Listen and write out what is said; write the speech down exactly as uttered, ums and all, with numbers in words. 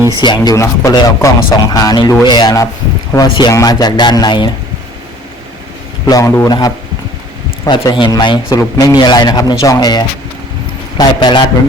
มีเสียงอยู่เนาะก็เลยเอากล้องส่องหาในรูแอร์นะครับ เพราะว่าเสียงมาจากด้านในนะ ลองดูนะครับ ว่าจะเห็นไหมสรุปไม่มีอะไรนะครับ ในช่องแอร์ ไล่ไปลาด